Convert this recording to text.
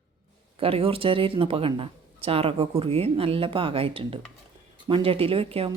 കറി കുറച്ച് നേരം ഇരുന്നപ്പോൾ കണ്ട ചാറൊക്കെ കുറുകി നല്ല പാകമായിട്ടുണ്ട്. മൺചട്ടിയിൽ വെക്കാൻ.